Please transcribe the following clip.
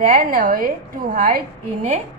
Ran away to hide in a